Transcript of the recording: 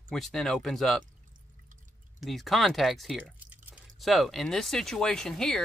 which then opens up these contacts here. So in this situation here,